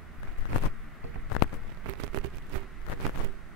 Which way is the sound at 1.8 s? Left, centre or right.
Right.